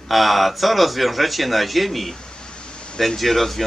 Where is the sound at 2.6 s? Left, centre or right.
Left.